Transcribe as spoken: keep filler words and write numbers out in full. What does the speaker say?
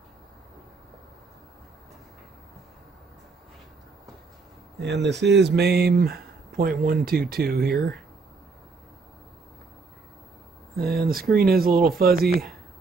And this is MAME point one two two here. And the screen is a little fuzzy.